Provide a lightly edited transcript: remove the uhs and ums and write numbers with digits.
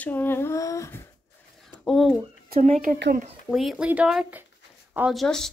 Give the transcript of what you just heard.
Oh, to make it completely dark, I'll just